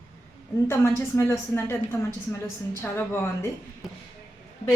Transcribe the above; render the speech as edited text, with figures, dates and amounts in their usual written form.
ఎంత మంచి స్మెల్ వస్తుందంటే అంత మంచి స్మెల్ వస్తుంది, చాలా బాగుంది.